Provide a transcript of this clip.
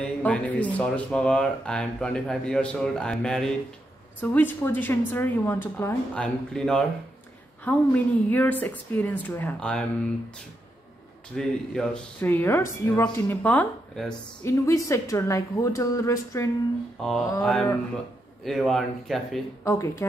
My name is Saroj Magar. I am 25 years old. I am married. So which position, sir, you want to apply? I am cleaner. How many years experience do you have? I am 3 years. 3 years. You worked in Nepal? Yes. In which sector, like hotel, restaurant? I'm A1 Cafe. Okay.